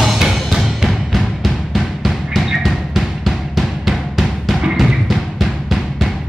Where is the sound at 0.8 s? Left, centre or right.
Centre.